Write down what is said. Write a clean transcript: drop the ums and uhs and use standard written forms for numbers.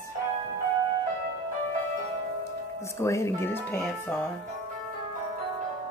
Let's go ahead and get his pants on.